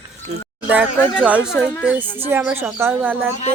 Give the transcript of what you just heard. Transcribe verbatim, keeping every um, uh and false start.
দেখো, জল সইতে এসেছি আমরা সকালবেলাতে।